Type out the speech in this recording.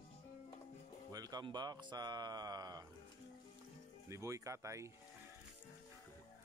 Welcome back sa Niboy Katay.